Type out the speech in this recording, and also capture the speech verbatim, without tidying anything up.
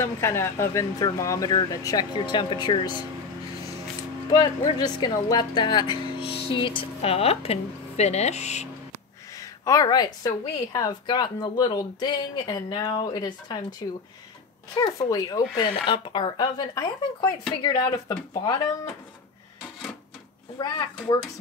Some kind of oven thermometer to check your temperatures. But we're just gonna let that heat up and finish. All right, so we have gotten the little ding, and now it is time to carefully open up our oven. I haven't quite figured out if the bottom rack works.